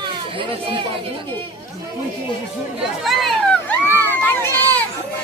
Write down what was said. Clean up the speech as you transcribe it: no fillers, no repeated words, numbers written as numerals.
240 kunci masuk surga.